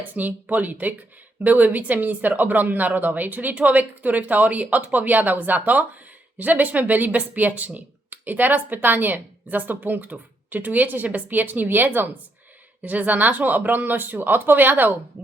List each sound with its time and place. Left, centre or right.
0.1 s speech: right